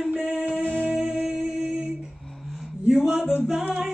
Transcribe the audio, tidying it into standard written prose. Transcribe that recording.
Make. You are the vine.